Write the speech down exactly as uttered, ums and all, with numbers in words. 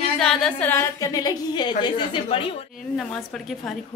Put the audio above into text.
ज़्यादा शरारत करने लगी है जैसे जैसे बड़ी हो रही है। नमाज़ पढ़ के फारिग।